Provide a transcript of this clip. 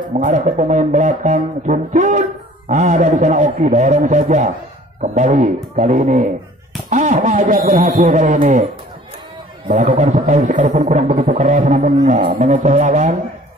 Mengarah ke pemain belakang Cuncun. Ada di sana Oki, dorong saja. Kembali kali ini. Majat berhasil kali ini melakukan spike sekalipun kurang begitu keras, namun mengecoh lawan.